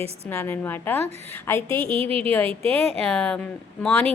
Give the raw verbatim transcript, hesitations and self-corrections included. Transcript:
చేస్తున్నాను అనమాట. అయితే ఈ వీడియో అయితే మార్నింగ్.